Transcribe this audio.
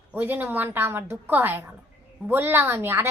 ওই জন্য মনটা আমার দুঃখ হয়ে গেল। বললাম আমি আর।